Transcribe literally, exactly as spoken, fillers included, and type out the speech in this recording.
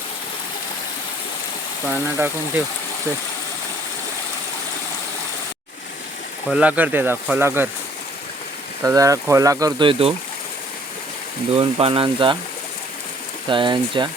पानं टाकून ठेव, चल. खोला कर त्याचा, खोला कर. आता जरा खोला करतोय तो दोन पानांचा सायांच्या.